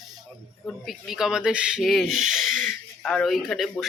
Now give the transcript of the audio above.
এখন পিকনিক আমাদের শেষ, আর ওইখানে বসে।